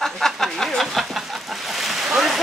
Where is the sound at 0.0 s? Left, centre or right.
Centre.